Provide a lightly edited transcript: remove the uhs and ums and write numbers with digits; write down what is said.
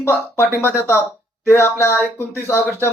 पाठिंबा देतात. ते आपल्या 29 ऑगस्टच्या.